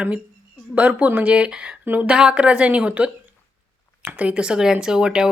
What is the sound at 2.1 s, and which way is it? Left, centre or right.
Speech, centre.